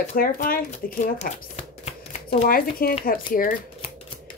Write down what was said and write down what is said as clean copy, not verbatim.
Clarify the King of Cups. So why is the King of Cups here?